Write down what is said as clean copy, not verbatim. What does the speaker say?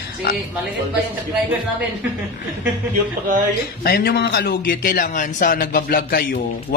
Si maliit pa yung subscribers namin. Cute pa kayo. Ayun yung mga kalugit, kailangan sa nagba-vlog kayo,